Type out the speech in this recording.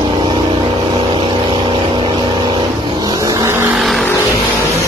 (no speech)